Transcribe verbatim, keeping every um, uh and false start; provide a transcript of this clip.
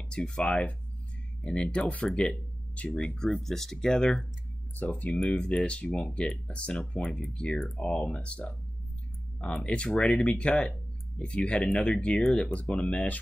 two five. And then don't forget to regroup this together. So if you move this, you won't get a center point of your gear all messed up. Um, it's ready to be cut. If you had another gear that was gonna mesh